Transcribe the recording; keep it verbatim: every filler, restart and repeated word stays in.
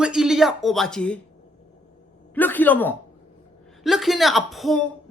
အီလီယာအိုဘာချီလခီလမောလခိနေအဖို။